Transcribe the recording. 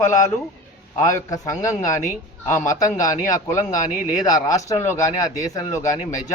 ఫలాలు ఆ యొక్క సంఘం కానీ, ఆ మతం కానీ, ఆ కులం కానీ, లేదా ఆ రాష్ట్రంలో కానీ, ఆ దేశంలో కానీ.